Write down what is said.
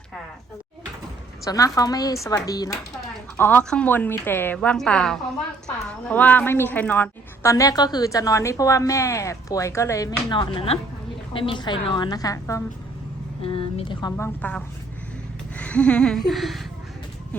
ค่ะ ส่วนมากเขาไม่สวัสดีเนาะ ใช่ อ๋อ ข้างบนมีแต่ว่างเปล่า ความว่างเปล่า เพราะว่าไม่มีใครนอน ตอนแรกก็คือจะนอนนี่เพราะว่าแม่ป่วยก็เลยไม่นอนนะเนาะ ไม่มีใครนอนนะคะ ก็มีแต่ความว่างเปล่า